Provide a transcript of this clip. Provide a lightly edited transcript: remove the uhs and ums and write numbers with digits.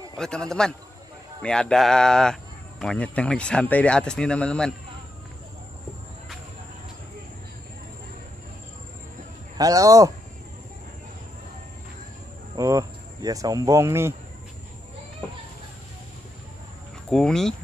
Oh teman-teman, ini ada monyet yang lagi santai di atas nih teman-teman. Halo. Oh, dia sombong nih. Aku nih.